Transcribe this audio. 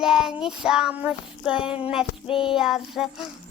Ellerini sarmış görünmez bir yazı.